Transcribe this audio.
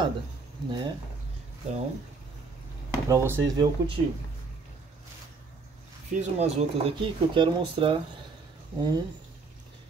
Né? Então, para vocês verem o cultivo. Fiz umas outras aqui que eu quero mostrar um.